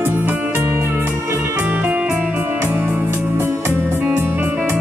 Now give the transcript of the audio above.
(no speech)